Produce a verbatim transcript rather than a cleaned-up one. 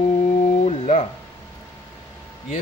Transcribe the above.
Hola. Y